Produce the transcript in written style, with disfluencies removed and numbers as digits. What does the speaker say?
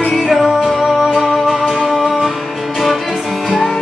Freedom.